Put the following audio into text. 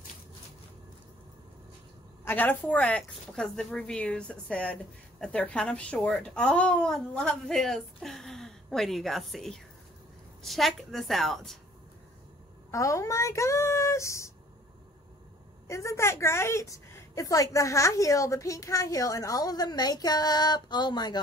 I got a 4X because the reviews said that they're kind of short. Oh, I love this. Wait till you guys see. Check this out. Oh my gosh. Isn't that great? It's like the high heel, the pink high heel, and all of the makeup. Oh my gosh.